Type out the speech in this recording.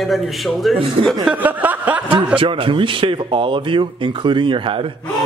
On your shoulders? Dude, Jonah, can we shave all of you, including your head?